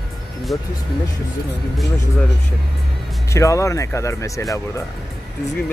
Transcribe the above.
1400, 1500, 1500 öyle bir şey. Kiralar ne kadar mesela burada? Düzgün.